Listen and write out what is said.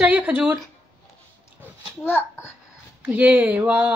चाहिए खजूर? ये वाह।